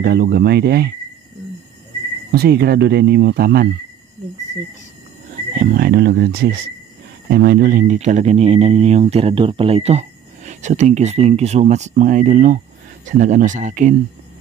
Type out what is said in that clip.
Tagalog gamay di ay. Unsay grado din nimo taman? Grade 6. Ay mga idol, grade 6. Ay mga idol, hindi talaga niya ina yung tirador pala ito. So thank you so much mga idol, no, sa nag-ano sa akin.